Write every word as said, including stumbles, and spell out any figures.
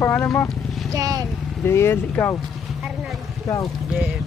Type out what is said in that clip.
Pangalan mo? Jen. J L, ikaw. Arnold. Ikaw. J M.